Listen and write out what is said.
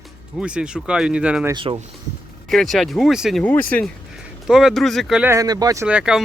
Гусінь шукаю, ніде не знайшов. Кричать: "Гусінь, гусінь". То ви, друзі, колеги, не бачили, яка в